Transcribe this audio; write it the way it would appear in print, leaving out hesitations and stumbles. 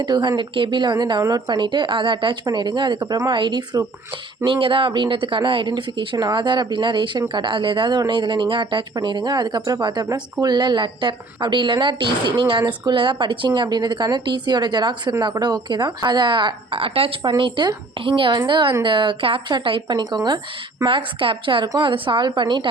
200 கேபியில் வந்து டவுன்லோட் பண்ணிவிட்டு அதை அட்டாச் பண்ணிவிடுங்க. அதுக்கப்புறமா ஐடி ப்ரூஃப், நீங்கள் தான் அப்படின்றதுக்கான ஐடென்டிஃபிகேஷன், ஆதார் அப்படின்னா ரேஷன் கார்டு, அதில் ஏதாவது ஒன்று இதில் நீங்கள் அட்டாச் பண்ணிடுங்க. அதுக்கப்புறம் பார்த்தோம் அப்படின்னா ஸ்கூலில் லெட்டர், அப்படி இல்லைன்னா டிசி, நீங்கள் அந்த ஸ்கூலில் தான் படிச்சீங்க அப்படின்றதுக்கான டிசியோட ஜெராக்ஸ் இருந்தால் கூட ஓகே தான். அதை அட்டாச் பண்ணிவிட்டு இங்கே வந்து அந்த கேப்சா டைப் பண்ணிக்கோங்க. மேக்ஸ் கேப்சா இருக்கும், அதை சால்வ் பண்ணி.